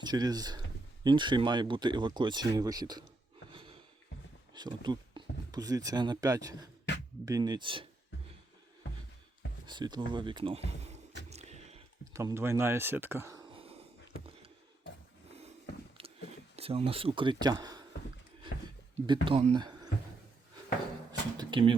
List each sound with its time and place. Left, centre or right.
0.0 s speech: centre
3.5 s snort: right
4.5 s speech: centre
6.9 s music: left
7.3 s speech: centre
9.6 s speech: centre
11.3 s a sound: right
12.1 s speech: centre
13.5 s a sound: right
16.0 s a sound: right
16.6 s a man's voice: right
19.0 s speech: centre
21.1 s a sound: centre